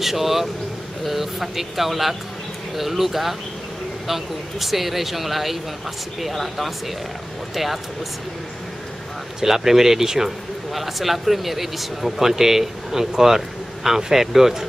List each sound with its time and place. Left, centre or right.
0.0 s speech: centre
9.4 s speech: centre